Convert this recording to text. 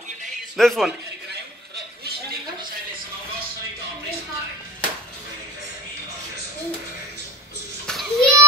This one.